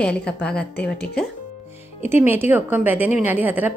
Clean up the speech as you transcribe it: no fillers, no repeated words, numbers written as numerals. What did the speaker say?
කෑලි කපාගත්ත ඒවා ටික. ඉතින් මේ ටික ඔක්කොම බැදෙන විනාඩි 4ක්.